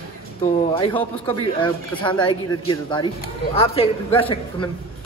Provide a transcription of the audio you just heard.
तो I hope उसको भी पसंद आएगी इधर की अज़ादारी। तो आपसे एक रिक्वेस्ट है।